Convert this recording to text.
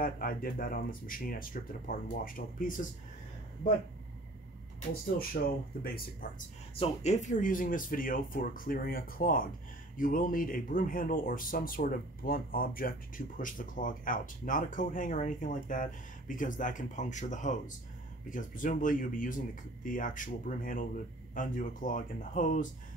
I did that on this machine. I stripped it apart and washed all the pieces, but we'll still show the basic parts. So if you're using this video for clearing a clog, you will need a broom handle or some sort of blunt object to push the clog out. Not a coat hanger or anything like that, because that can puncture the hose. Because presumably you'll be using the actual broom handle to undo a clog in the hose.